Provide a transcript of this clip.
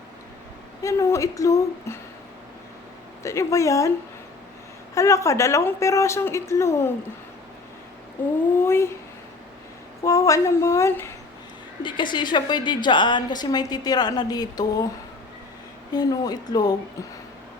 Yan o, itlog. Kita niyo ba yan? Hala ka, dalawang pirasong itlog. Uy. Kawawa naman. Hindi kasi siya pwede dyan kasi may titira na dito. Yan o, itlog.